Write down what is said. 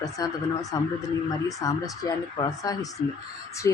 ప్రశాంతతను, సమృద్ధిని మరియు సామరస్యాన్ని ప్రోత్సహిస్తుంది. శ్రీ.